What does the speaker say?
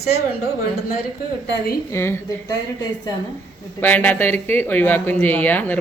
വേണ്ടു, വേണ്ടുന്നവർക്ക് ഇട്ടാൽ മതി. ഇതിട്ടാ ഒരു ടേസ്റ്റാണ്. വേണ്ടാത്തവർക്ക് ഒഴിവാക്കുകയും ചെയ്യുക.